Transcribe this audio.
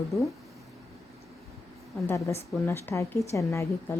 ಒಂದು ಅರ್ಧ ಸ್ಪೂನಷ್ಟು ಹಾಕಿ ಚೆನ್ನಾಗಿ.